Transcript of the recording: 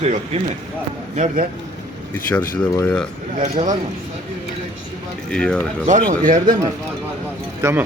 Yok değil mi? Nerede? İçerisi de bayağı İleride var mı? iyi arkadaşlar. Var mı? İleride mi? Tamam.